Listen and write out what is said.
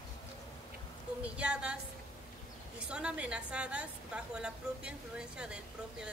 Humilladas y son amenazadas bajo la propia influencia del propio.